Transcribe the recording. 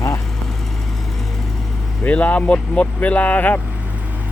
เวลาหมดหมดเวลาครับ